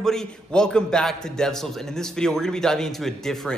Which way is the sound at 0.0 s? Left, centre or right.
Centre.